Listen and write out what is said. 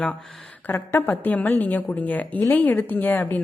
கரெக்டாக 10 ml நீங்கள் குடிங்க. இலை எடுத்தீங்க அப்படின்னா.